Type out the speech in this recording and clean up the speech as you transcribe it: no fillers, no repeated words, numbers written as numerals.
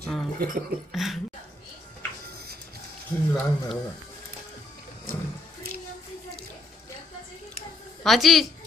아직.